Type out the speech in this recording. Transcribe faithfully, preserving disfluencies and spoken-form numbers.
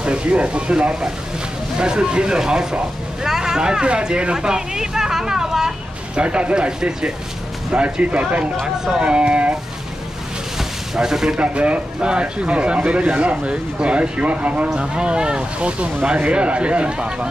可惜我不是老板，但是听了好爽。来，来，最后一个两百。来，大哥来，谢谢。来，去大洞完售。来这边大哥，来，去年三倍券送了一间，然后抽中了，来，来，最近把房。